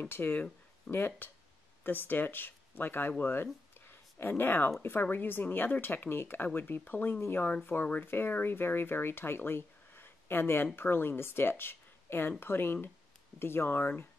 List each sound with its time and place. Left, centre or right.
0.0 s speech: left